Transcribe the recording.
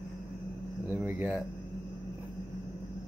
And then we got